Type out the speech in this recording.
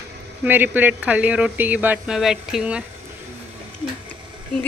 मेरी प्लेट खाली है, रोटी की बाट में बैठी हूँ मैं।